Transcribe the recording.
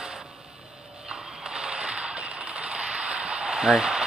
Đây.